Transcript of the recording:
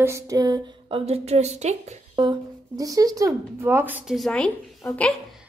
Of the Trusstic. So this is the box design. Okay.